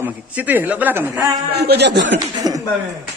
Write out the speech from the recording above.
Situ ya, lewat belakang maki. Kok jago?